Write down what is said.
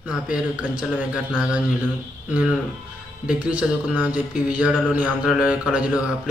నా పేరు కంచర్ల వెంకట నాగాంజనేయులు. నేను డిగ్రీ చదువుకుందామని చెప్పి విజయవాడలోని ఆంధ్ర కాలేజీలో.